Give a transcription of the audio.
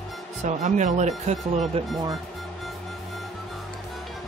So I'm going to let it cook a little bit more.